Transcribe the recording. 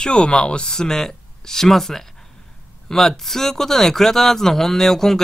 をまあおすすめしますね。まあ、つうことでね、倉田夏の本音を今回